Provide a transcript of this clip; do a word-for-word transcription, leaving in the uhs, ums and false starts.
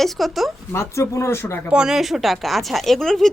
Price কত? মাত্র পনেরোশো টাকা। পনেরোশো টাকা। আচ্ছা, এগুলোর।